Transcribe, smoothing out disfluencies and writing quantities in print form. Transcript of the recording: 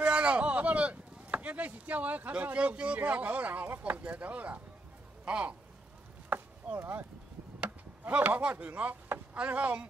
啊咯。应该是叫我较早就少看就好啦，我讲一下就好啦，吼。哦来。好，我看停哦，按呢好。